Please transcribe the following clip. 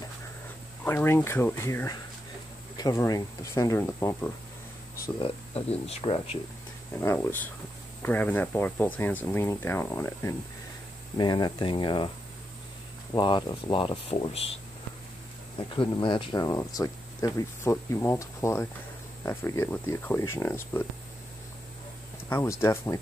My raincoat here covering the fender and the bumper so that I didn't scratch it, and I was grabbing that bar with both hands and leaning down on it, and man, that thing, lot of force. I couldn't imagine. I don't know, it's like every foot you multiply, I forget what the equation is, but I was definitely